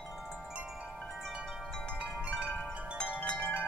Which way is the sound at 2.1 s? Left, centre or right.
Centre.